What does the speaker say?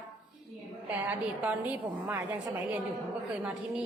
แต่อดีตตอนที่ผมมายังสมัยเรียนอยู่ผมก็เคยมาที่นี่